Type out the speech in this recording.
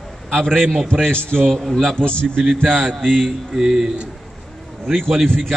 Avremo presto la possibilità di riqualificare.